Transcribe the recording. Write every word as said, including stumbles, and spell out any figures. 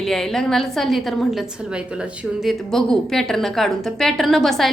आहे. लग्नाला चालली तर म्हटलं, चल बाई, तुला शिवून देत, बघू पॅटर्न काढून. तर पॅटर्न बसायला.